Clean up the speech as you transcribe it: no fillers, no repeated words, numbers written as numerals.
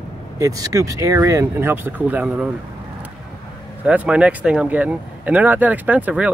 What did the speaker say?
It scoops air in and helps to cool down the rotor. So that's my next thing I'm getting. And they're not that expensive, really.